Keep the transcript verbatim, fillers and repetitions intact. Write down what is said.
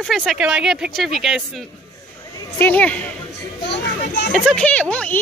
For a second, I get a picture of you guys. Stand here. It's okay, it won't eat.